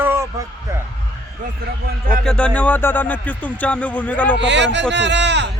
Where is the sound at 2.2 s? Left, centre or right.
Centre.